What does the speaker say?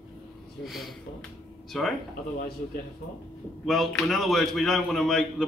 You'll get a fault. Sorry? Otherwise you'll get a fault. Well, in other words, we don't want to make the